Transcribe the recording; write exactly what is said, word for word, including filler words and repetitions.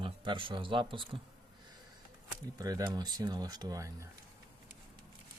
Першого запуску і пройдемо всі налаштування.